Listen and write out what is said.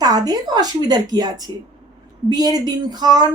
তাদের অসুবিধার কি আছে? বিয়ের দিনক্ষণ।